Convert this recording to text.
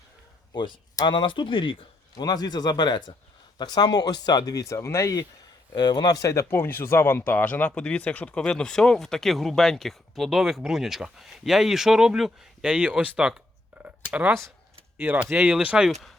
Ось. А на наступний рік вона звідси забереться. Так само ось ця, дивіться, в неї вона вся йде повністю завантажена. Подивіться, якщо тако видно, все в таких грубеньких плодових брунючках. Я її що роблю? Я її ось так раз і раз. Я її лишаю.